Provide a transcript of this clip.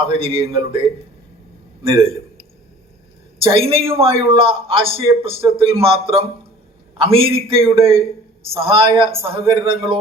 സാഹചര്യങ്ങളുടെ നിഴലും. ചൈനയുമായുള്ള ആശയപ്രശ്നത്തിൽ മാത്രം അമേരിക്കയുടെ സഹായ സഹകരണങ്ങളോ.